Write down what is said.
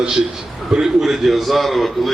Значить, при уряді Азарова, коли